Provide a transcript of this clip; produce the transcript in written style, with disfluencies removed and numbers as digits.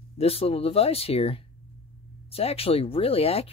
This little device here, it's actually really accurate.